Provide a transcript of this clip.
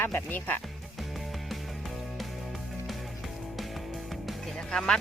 แบบนี้ค่ะ เห็นนะคะมัด